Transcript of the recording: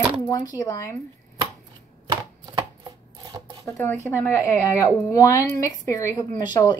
One key lime. Is that the only key lime I got? Yeah, I got one mixed berry, hoping Michelle will